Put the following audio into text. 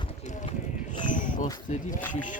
Шостий рік, 6.